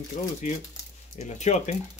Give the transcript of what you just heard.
Introducir el achiote.